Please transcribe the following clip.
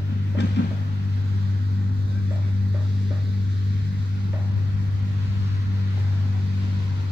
(no speech)